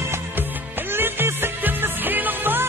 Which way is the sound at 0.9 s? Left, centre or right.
Right.